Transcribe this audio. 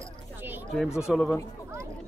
James O'Sullivan.